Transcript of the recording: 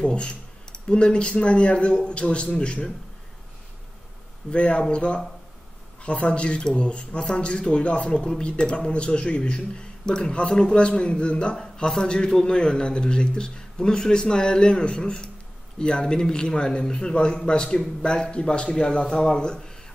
Olsun. Bunların ikisinin aynı yerde çalıştığını düşünün. Veya burada Hasan Ciritoğlu olsun. Hasan Ciritoğlu ile Hasan Okur'u bir departmanda çalışıyor gibi düşün. Bakın, Hasan Okur açmadığında Hasan Ciritoğlu'na yönlendirilecektir. Bunun süresini ayarlayamıyorsunuz. Yani benim bildiğim ayarlayamıyorsunuz. Belki başka bir yerde hata vardı.